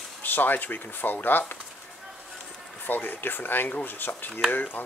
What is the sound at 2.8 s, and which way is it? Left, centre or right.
Speech, left.